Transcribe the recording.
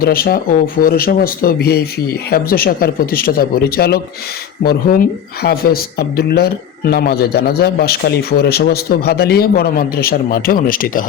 মাদ্রাসা ও পৌরসভাস্থ VIP হেফজ শাখার প্রতিষ্ঠাতা পরিচালক মরহুম হাফেজ আবদুল্লাহর নামাজে জানাজা বাঁশখালী পৌরসভাস্থ ভাদালিয়া বড় মাদ্রাসার মাঠে অনুষ্ঠিত হয়।